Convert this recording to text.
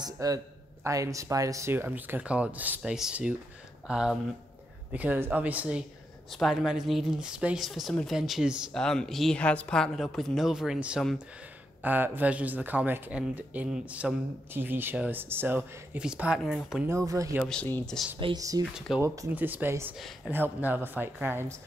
A Iron Spider suit. I'm just going to call it the space suit, because obviously Spider-Man is needing space for some adventures. He has partnered up with Nova in some versions of the comic and in some TV shows. So if he's partnering up with Nova, he obviously needs a spacesuit to go up into space and help Nova fight crimes.